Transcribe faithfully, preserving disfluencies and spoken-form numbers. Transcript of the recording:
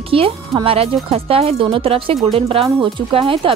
देखिए हमारा जो खस्ता है दोनों तरफ से गोल्डन ब्राउन हो चुका है। तो।